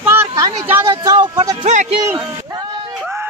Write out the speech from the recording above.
Park हामी जाँदैछौँ for the trekking.